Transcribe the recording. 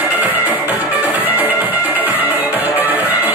(no speech)